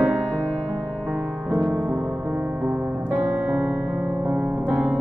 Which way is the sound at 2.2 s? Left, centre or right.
Right.